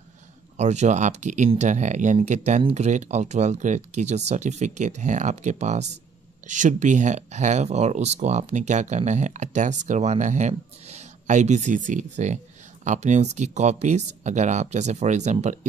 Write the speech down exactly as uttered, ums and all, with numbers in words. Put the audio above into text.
और जो आपकी इंटर है, यानी कि टेंथ ग्रेड और ट्वेल्थ ग्रेड की जो सर्टिफिकेट है आपके पास should be have और उसको आपने क्या करना है, अटेस्ट करवाना है आई B C C से। आपने उसकी कॉपीज़, अगर आप जैसे फॉर एग्जांपल।